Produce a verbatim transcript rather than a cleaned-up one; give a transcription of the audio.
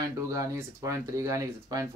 Point two కానీ, six point three కానీ, six point.